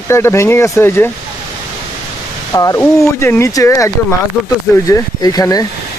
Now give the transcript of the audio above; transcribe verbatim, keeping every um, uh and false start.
এটা ভেঙে গেছে এই যে। আর ওই যে নিচে একজন মাছ ধরতেছে ওই যে এইখানে।